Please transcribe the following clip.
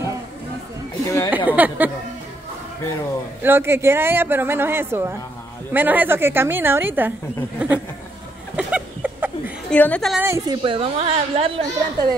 Hay que ver a ella, pero... Lo que quiera ella, pero menos eso, ¿va? Ajá, menos eso que camina ahorita. ¿Y dónde está la Daisy? Pues vamos a hablarlo enfrente de